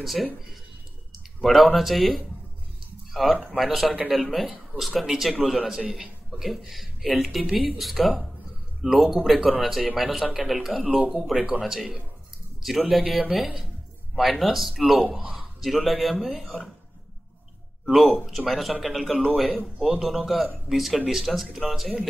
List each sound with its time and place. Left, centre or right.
0.0 s speech: centre
1.4 s speech: centre
3.1 s a sound: centre
3.5 s speech: centre
10.9 s speech: right
11.6 s a man's voice: centre
17.9 s speech: centre